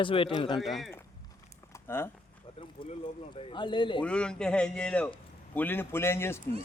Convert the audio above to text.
పెట్టిండ్రంట. ఆ? పులులు ఉంటే ఏం చేయలేవు. పులిని పులి ఏం చేస్తుంది?